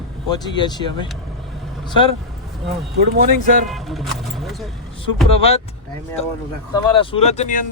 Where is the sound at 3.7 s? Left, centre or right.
Centre.